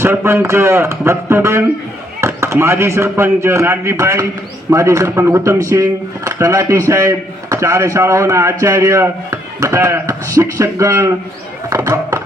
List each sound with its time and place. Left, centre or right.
0.0 s speech: right